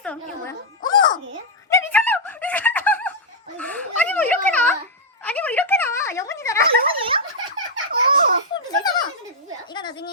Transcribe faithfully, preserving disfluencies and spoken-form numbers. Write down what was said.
이거 뭐야? 어머! 내 미쳤나? 미쳤나? 아니 뭐 이렇게 나와? 아니 뭐 이렇게 나와? 영훈이잖아. 영훈이에요? 어머! 미쳤나봐. 근데 누구야? 이거 나중에.